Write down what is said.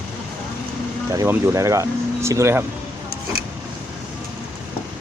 จากที่ผมอยู่แล้วก็ชิมดูเลยครับ